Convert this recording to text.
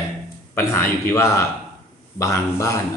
ปัญหาอยู่ที่ว่า บางบ้าน